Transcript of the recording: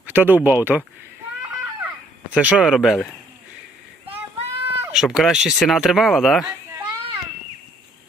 Хто довбав то? Це що ви робили? Щоб краще стіна тримала, так? Да?